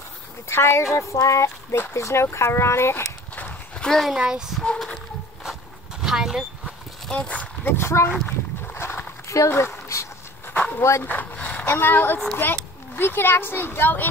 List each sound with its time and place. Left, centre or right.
0.5 s speech: left
0.9 s speech: left
3.3 s livestock: left
3.8 s speech: centre
4.2 s speech: centre
4.7 s horse: centre
6.0 s a sound: centre
7.1 s speech: centre
7.7 s speech: left
8.8 s a sound: left
9.3 s dog: left
10.8 s speech: left
11.1 s vehicle: left
11.6 s a child's voice: left